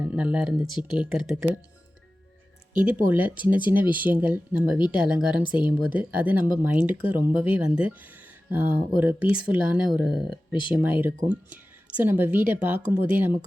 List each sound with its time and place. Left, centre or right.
0.0 s speech: centre
2.7 s speech: centre
5.4 s speech: centre
5.9 s speech: centre
10.5 s speech: centre
10.8 s speech: centre